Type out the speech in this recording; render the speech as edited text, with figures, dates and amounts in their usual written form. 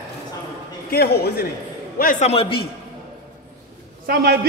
Keho, isn't it? Where is Samuel B? Samuel B.